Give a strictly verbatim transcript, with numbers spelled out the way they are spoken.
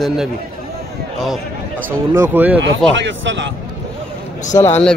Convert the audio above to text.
النبي اهو أصور لكم إيه قفاه. حاجة الصلعه. الصلاة على النبي.